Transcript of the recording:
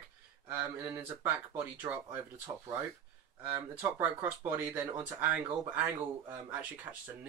And then there's a back body drop over the top rope. The top rope crossbody then onto Angle, but Angle actually catches a